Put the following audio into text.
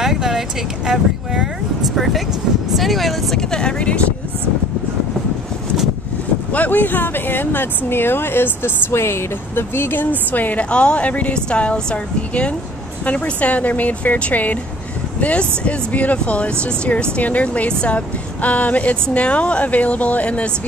That I take everywhere. It's perfect. So anyway, let's look at the everyday shoes. What we have in that's new is the suede, the vegan suede. All everyday styles are vegan, 100%. They're made fair trade. This is beautiful. It's just your standard lace up. It's now available in this